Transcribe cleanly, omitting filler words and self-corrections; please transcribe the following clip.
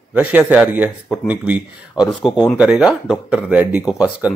Russia से आ रही है स्पुतनिक वी, और उसको कौन करेगा? डॉक्टर रेड्डी को फर्स्ट।